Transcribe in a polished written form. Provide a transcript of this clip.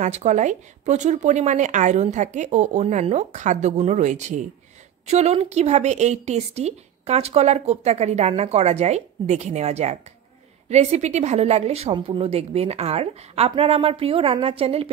কাঁচকলায় প্রচুর পরিমাণে আয়রন থাকে ও অন্যান্য খাদ্যগুণও রয়েছে। চলুন কিভাবে এই টেস্টি কাঁচকলার কোপ্তাকারি রান্না করা যায় দেখে নেওয়া যাক। রেসিপিটি ভালো লাগলে সম্পূর্ণ দেখবেন আর আপনারা আমার প্রিয় রান্নার চ্যানেল।